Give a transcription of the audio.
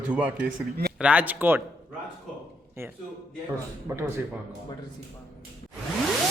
Juba Kesari. Rajkot. Rajkot. Yes. Butter Sea Park. Butter Sea Park.